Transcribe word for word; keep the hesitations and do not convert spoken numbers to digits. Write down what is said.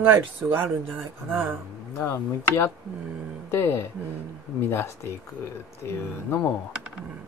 える必要があるんじゃないかな。うん、だから向き合って生み出していくっていうのも。